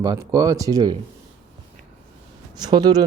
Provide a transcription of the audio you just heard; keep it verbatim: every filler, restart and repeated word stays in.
맛과 질을 서두르는.